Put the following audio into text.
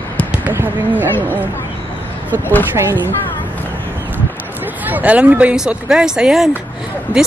They're having ano, oh, football training. Alam niyo ba yung suot ko, guys? Ayan. This